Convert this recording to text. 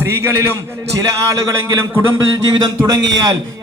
സ്ത്രീകളിലും ചില ആളുകളെങ്കിലും കുടുംബജീവിതം തുടങ്ങിയാൽ.